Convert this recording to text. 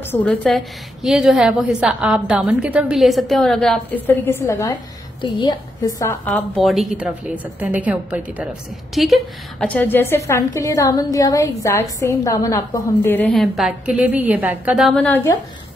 खूबसूरत है। ये जो है वो हिस्सा आप दामन की तरफ भी ले सकते हैं और अगर आप इस तरीके से लगाएं तो ये हिस्सा आप बॉडी की तरफ ले सकते हैं, देखें ऊपर की तरफ से, ठीक है। अच्छा, जैसे फ्रंट के लिए दामन दिया हुआ है, एग्जैक्ट सेम दामन आपको हम दे रहे हैं बैक के लिए भी। ये बैक का दामन आ गया।